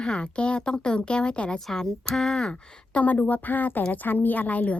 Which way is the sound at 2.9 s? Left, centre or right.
Left.